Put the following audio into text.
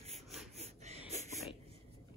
Wait.